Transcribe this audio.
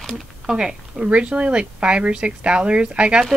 Okay, originally like $5 or $6. I got